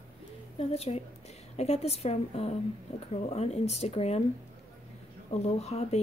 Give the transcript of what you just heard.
No, that's right. I got this from a girl on Instagram, Aloha.